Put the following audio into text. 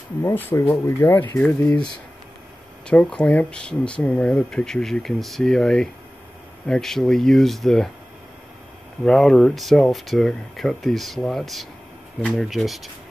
Mostly what we got here, these toe clamps, and some of my other pictures you can see I actually use the router itself to cut these slots, and they're just